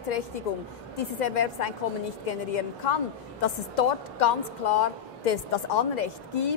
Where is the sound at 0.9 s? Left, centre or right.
Left.